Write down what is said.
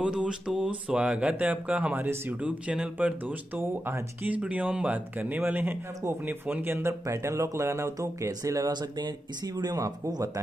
तो दोस्तों स्वागत है आपका हमारे इस YouTube channel पर। दोस्तों आज की इस वीडियो में हम बात करने वाले हैं आपको अपने फ़ोन के अंदर पैटर्न लॉक लगाना हो तो कैसे लगा सकते हैं, इसी वीडियो में आपको बताएं।